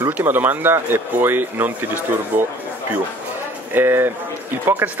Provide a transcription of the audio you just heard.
L'ultima domanda e poi non ti disturbo più. Il PokerStars.